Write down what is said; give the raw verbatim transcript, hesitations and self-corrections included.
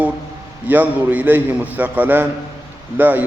Yanzuru ileyhimus sekalan la.